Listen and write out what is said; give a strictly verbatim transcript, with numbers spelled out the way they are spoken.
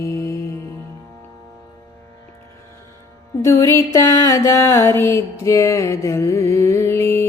ದುರಿತ ದಾರಿದ್ರ್ಯದಲ್ಲಿ.